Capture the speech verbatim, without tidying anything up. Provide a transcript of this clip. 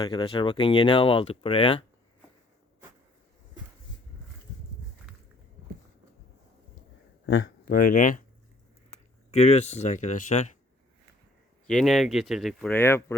Arkadaşlar bakın yeni av aldık buraya. Heh, böyle. Görüyorsunuz arkadaşlar. Yeni ev getirdik buraya.